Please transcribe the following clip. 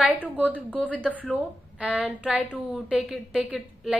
Try to go with the flow and try to take it.